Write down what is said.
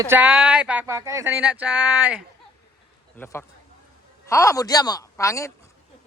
Chay, pakpakay sa nina, Chay. Hala, fuck. Hawa mo diya mo, pangit.